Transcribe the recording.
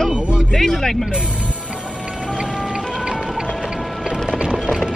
Oh, deze lijkt me leuk.